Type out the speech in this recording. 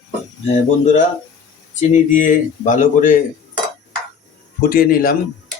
হ্যাঁ বন্ধুরা, চিনি দিয়ে ভালো করে ফুটিয়ে নিলাম।